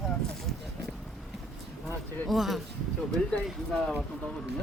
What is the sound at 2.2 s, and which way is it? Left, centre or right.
Speech, centre.